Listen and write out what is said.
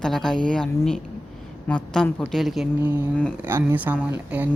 తలకాయ అన్నీ మొత్తం పొట్టేలుకి ఎన్ని అన్ని సామాన్లు.